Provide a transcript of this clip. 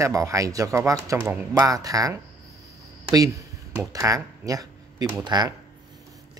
Bảo hành cho các bác trong vòng 3 tháng, pin 1 tháng nhé, pin 1 tháng.